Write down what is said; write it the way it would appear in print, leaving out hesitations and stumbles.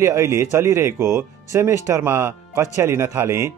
अहिले चलिरहेको सेमेस्टरमा कक्षा लिन थाले।